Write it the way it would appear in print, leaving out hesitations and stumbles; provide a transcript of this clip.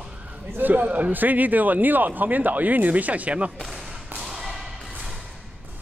所以你得往旁边倒，因为你没向前嘛。